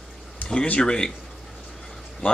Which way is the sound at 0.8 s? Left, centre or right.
Centre.